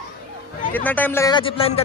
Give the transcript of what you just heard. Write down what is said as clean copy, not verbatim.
कितना टाइम लगेगा zip line?